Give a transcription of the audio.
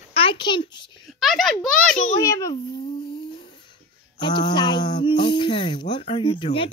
I can't. I got body. So we have a. Okay, what are you doing?